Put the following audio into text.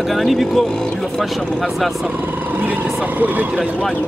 Gana n'ibigo bibafashamo nka za SACCO, Imirenge SACCO ibegera iwanyu.